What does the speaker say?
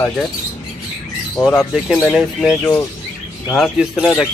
आ जाए। और आप देखें मैंने इसमें जो घास जिस तरह रखी।